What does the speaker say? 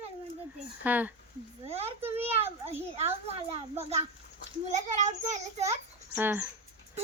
म्हणत होते. जर तुम्ही आउट झाला बघा, मुलं जर आउट झाले तर.